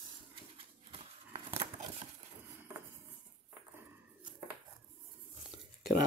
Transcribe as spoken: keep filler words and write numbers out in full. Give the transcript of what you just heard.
Can I